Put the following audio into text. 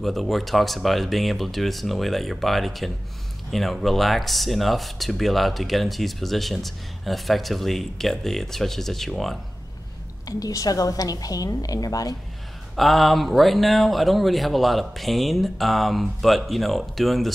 What the work talks about is being able to do this in a way that your body can, relax enough to be allowed to get into these positions and effectively get the stretches that you want. And do you struggle with any pain in your body? Right now, I don't really have a lot of pain, but doing the